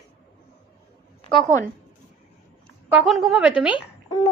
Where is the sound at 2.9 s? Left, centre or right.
Centre.